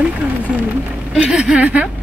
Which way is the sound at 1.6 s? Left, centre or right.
Right.